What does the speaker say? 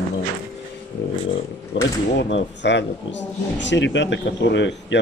Родионов, Хада, то есть все ребята, которых я